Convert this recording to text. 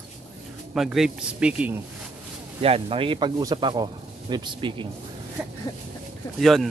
Mag-grape speaking. Yan, nakikipag-usap ako. Grape speaking. Yon.